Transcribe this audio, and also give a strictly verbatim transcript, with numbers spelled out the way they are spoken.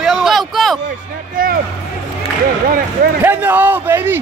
Go, go. Snap down. Good, run it, run it. Head in the hole, baby.